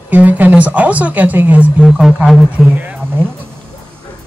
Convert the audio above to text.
Hurricane is also getting his buccal cavity examined.